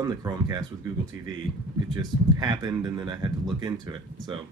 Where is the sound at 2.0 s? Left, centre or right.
Centre.